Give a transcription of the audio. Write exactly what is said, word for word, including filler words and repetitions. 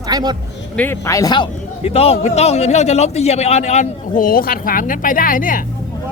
ใจหมดนี่ไปแล้วพี่โต้งพี่โต้งพี่โต้งจะล้มจะเหยียบไปออนไอออนโอ้โหขัดขวางงั้นไปได้เนี่ย